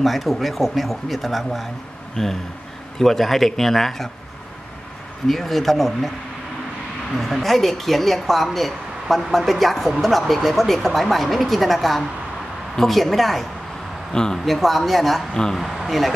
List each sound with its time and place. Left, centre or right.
0.0 s speech: centre
2.2 s a man's voice: centre
5.3 s speech: centre
7.2 s speech: centre
14.1 s a man's voice: centre
14.4 s speech: centre